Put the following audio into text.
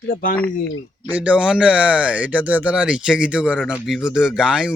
এটা তো তারা আর ইচ্ছাকৃত করে না, বিপদে গায়ে।